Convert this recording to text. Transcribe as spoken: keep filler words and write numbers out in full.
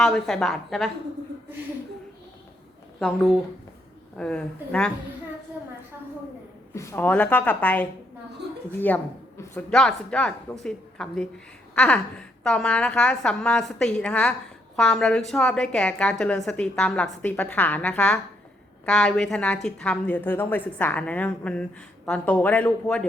าวไปใส่บาตรได้ไหม ลองดู เออ นะ ตื่นตีห้าเพื่อมาเข้าห้องน้ อ๋อ แล้วก็กลับไป ำนอน เยี่ยม สุดยอด สุดยอด ลูกศิษย์ขำดี อ่ะ ต่อมานะคะ สัมมาสตินะคะ ความระลึกชอบได้แก่การเจริญสติตามหลักสติปัฏฐานนะคะ กายเวทนาจิตธรรม เดี๋ยวเธอต้องไปศึกษานะ มันตอนโตก็ได้ลูก เพราะว่าเดี๋ยว